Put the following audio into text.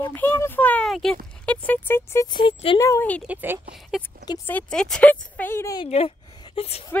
Japan flag! No wait, it's fading. It's